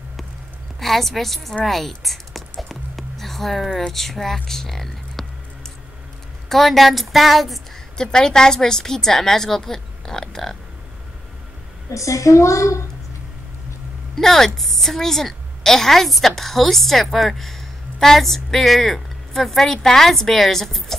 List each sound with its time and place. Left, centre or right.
0.7 s a woman's voice: centre
2.7 s a sound: centre
3.7 s a woman's voice: centre
6.5 s a woman's voice: centre
8.0 s a woman's voice: centre
14.1 s a woman's voice: centre